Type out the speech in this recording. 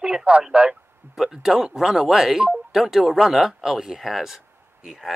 For your time, though. But don't run away. Don't do a runner. Oh, he has. He has.